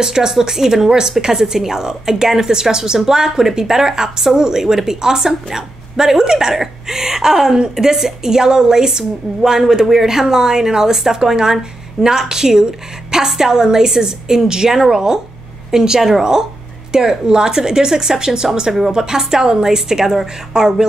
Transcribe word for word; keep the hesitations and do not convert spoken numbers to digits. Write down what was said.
This dress looks even worse because it's in yellow. Again, if this dress was in black, would it be better? Absolutely. Would it be awesome? No. But it would be better. Um, this yellow lace one with the weird hemline and all this stuff going on, not cute. Pastel and laces in general, in general, there are lots of, there's exceptions to almost every rule, but pastel and lace together are really